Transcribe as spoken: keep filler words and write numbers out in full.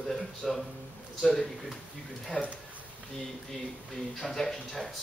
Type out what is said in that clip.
That um, so that you could you could have the, the, the transaction tax.